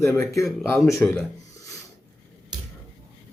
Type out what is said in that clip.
Demek ki kalmış öyle.